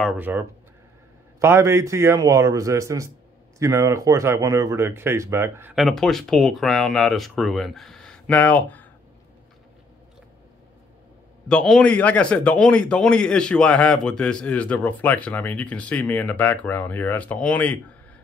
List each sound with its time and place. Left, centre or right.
0.0 s a man's voice: centre
11.4 s speech: centre